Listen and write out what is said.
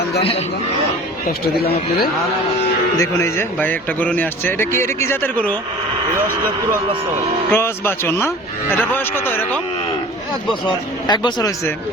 কষ্ট দিলাম আপনাদের। দেখুন এই যে ভাই একটা গরু নিয়ে আসছে। এটা কি জাতের গরু? ক্রস বাচন না? এটা বয়স কত এরকম? এক বছর। এক বছর হয়েছে।